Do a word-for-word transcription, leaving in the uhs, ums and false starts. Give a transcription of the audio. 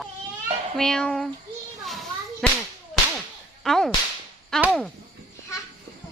แมว นั่นไงเอาเอาเอา